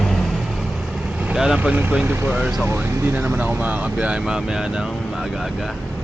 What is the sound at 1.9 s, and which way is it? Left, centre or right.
Speech, right.